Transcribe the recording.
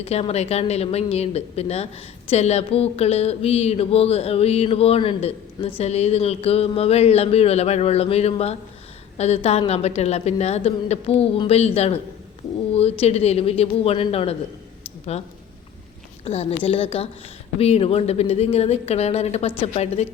ക്യാമറയിൽ കാണുന്നതിലും ഭംഗിയുണ്ട്. പിന്നെ ചില പൂക്കൾ വീണ് പോകണുണ്ട്. എന്ന് വെച്ചാൽ ഇതുങ്ങൾക്ക് വെള്ളം വീഴുമല്ലോ, മഴവെള്ളം വീഴുമ്പോൾ അത് താങ്ങാൻ പറ്റില്ല. പിന്നെ അതിന്റെ പൂവും വലുതാണ്, പൂവ് ചെടിനേലും വലിയ പൂവാണ് ഉണ്ടാവണത്. അപ്പോൾ കാരണം ചിലതൊക്കെ വീണ് പോകുന്നുണ്ട്. പിന്നെ ഇതിങ്ങനെ നിൽക്കണ കാണാനായിട്ട് പച്ചപ്പായിട്ട്.